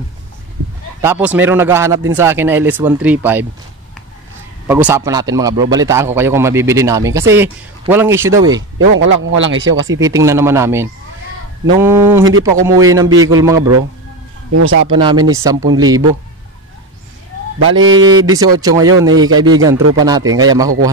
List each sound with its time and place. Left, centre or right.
1.0 s speech: centre
4.6 s a man's voice: centre
8.7 s a man's voice: right
9.9 s a man's voice: centre
11.9 s a man's voice: centre
14.5 s a man's voice: right
14.9 s a man's voice: centre
17.8 s a man's voice: right
18.4 s a man's voice: centre